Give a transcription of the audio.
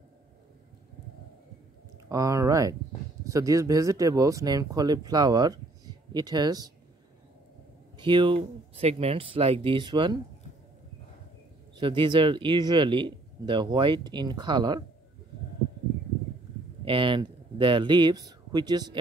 Alright, so these vegetables named cauliflower, it has few segments like this one. So these are usually the white in color, and the leaves which is